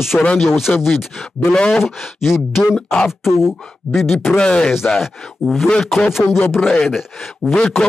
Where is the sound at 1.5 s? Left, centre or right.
Centre.